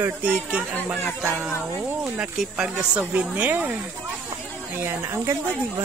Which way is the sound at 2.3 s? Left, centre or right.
Centre.